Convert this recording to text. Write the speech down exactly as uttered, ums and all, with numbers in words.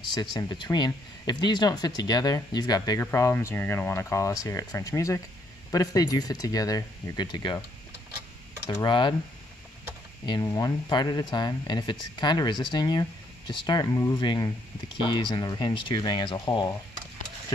Sits in between. If these don't fit together, you've got bigger problems and you're gonna wanna call us here at French Music. But if they do fit together, you're good to go. The rod in one part at a time, and if it's kinda resisting you, just start moving the keys and the hinge tubing as a whole.